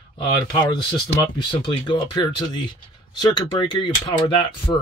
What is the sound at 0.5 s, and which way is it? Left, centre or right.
Speech, centre.